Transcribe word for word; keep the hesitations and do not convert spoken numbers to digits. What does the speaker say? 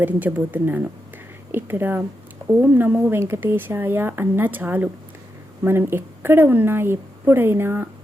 వివరించబోతున్నాను. ఇక్కడ ఓం నమో వెంకటేశాయ అన్న చాలు, మనం ఎక్కడ ఉన్నా ఎప్పుడైనా.